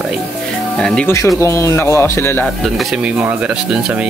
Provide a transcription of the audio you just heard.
Yan, hindi ko sure kung nakuha ko sila lahat doon kasi may mga grass doon sa may